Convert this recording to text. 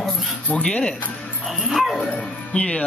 We'll get it. Yeah.